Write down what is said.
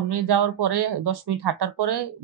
সামনে যাওয়ার পরে 10 মিনিট হাঁটার পরে।